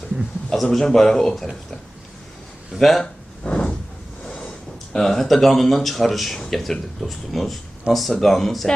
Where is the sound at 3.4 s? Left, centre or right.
Left.